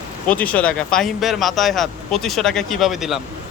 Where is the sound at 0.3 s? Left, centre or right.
Centre.